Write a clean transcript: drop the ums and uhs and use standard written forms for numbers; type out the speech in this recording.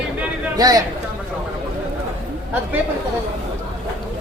ಯಾ, ಅದು ಪೇಪರ್.